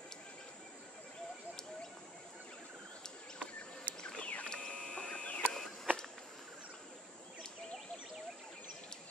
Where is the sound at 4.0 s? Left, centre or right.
Left.